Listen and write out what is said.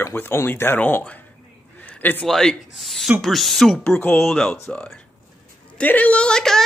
With only that on. It's like super, super cold outside. Did it look like I